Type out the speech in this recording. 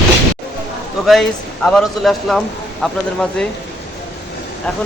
তো গাইস, আবারও চলে আসলাম আপনাদের মাঝে। এখন।